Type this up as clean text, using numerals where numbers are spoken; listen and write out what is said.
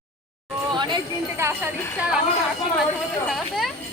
তো অনেক দিন থেকে আসার ইচ্ছা, আমি তো আসি মাঝে মধ্যে বেড়াতে।